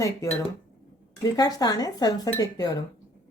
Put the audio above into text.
Ekliyorum. Birkaç tane sarımsak ekliyorum.